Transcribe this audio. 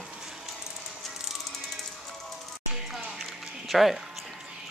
Too tall. Try it.